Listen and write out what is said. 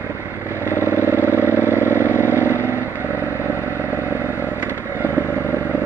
(no speech)